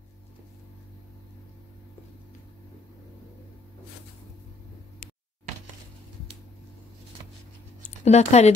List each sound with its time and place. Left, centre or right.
8.0 s speech: left